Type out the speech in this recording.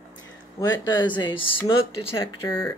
What does a smoke detector